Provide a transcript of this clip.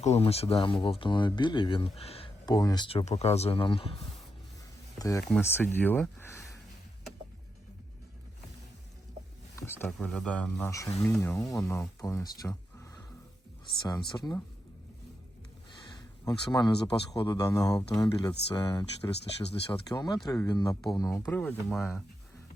Коли ми сідаємо в автомобіль, він повністю показує нам те, як ми сиділи. Ось так виглядає наше меню, воно повністю сенсорне. Максимальний запас ходу даного автомобіля — це 460 км. Він на повному приводі, має.